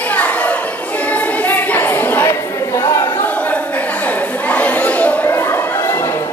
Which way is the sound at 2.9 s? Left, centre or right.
Left.